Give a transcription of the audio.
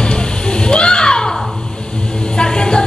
¡Wow! Sargento.